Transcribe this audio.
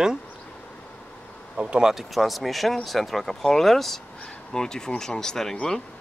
Automatic transmission, central cup holders, multifunction steering wheel.